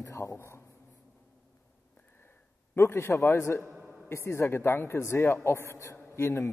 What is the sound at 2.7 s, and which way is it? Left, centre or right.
A woman's voice, left.